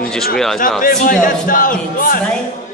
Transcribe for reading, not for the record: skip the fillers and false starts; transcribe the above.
Just realised now. Sieger auf Matte 2.